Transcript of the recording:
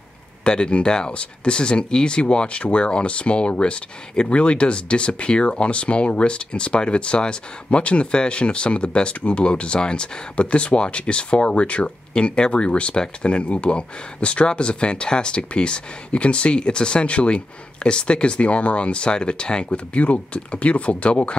that it endows. This is an easy watch to wear on a smaller wrist. It really does disappear on a smaller wrist in spite of its size, much in the fashion of some of the best Hublot designs, but this watch is far richer in every respect than an Hublot. The strap is a fantastic piece. You can see it's essentially as thick as the armor on the side of a tank with a beautiful double